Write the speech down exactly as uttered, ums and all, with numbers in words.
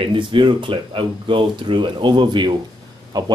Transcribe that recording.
In this video clip, I will go through an overview of what